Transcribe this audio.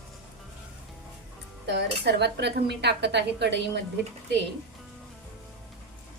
तर सर्वात प्रथम मी टाकत आहे कढईमध्ये तेल.